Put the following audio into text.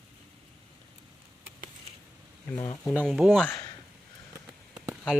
Yung mga unang bunga.